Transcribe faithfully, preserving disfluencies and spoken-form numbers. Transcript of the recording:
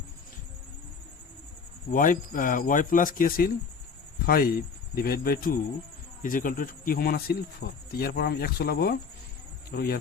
Y Y plus কি আছিল five divide by two is equal to কি সমান আছিল ফ'ৰ ইয়াৰ পৰা আমি এক্স ওলাব আৰু ইয়াৰ।